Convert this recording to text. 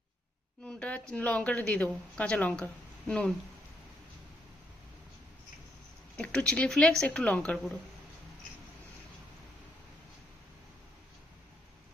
নুনটা, লঙ্কাটা দিয়ে দেবো, কাঁচা লঙ্কা, নুন, একটু চিলি ফ্লেক্স, একটু লঙ্কার গুঁড়ো।